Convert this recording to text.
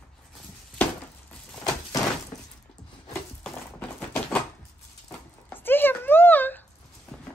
Still have more.